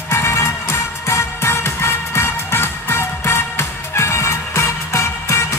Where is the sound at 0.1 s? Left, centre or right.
Left.